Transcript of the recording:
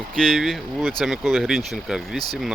В Києві, вулиця Миколи Грінченка, 18.